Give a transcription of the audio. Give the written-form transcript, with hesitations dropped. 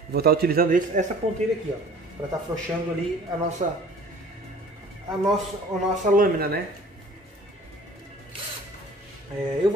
Vou estar utilizando essa ponteira aqui, ó, para estar afrouxando ali a nossa lâmina, né? Eu